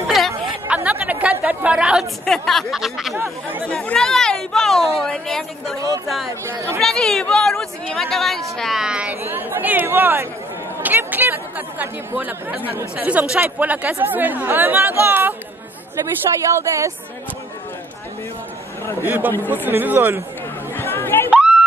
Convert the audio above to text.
I'm not gonna cut that part out. Ngifuna bayibone. The whole time, brother. Ngifuna niyibone ukuthi ngiyabantu abanjani. Niyibone. Clip clip. Izongishaya ibhola guys ebusweni. Oh my God. Let me show you all this. Yibamba futhi nini izolo?